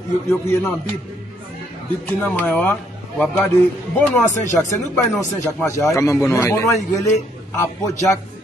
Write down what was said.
Yo priye nan Bib. Bib ki nan men yo a, w ap gade, bon non an Sen Jak, se nou ki bay non Sen Jak Majè a. Kòman bon non an rele? Men bon non an li rele Apot Jak.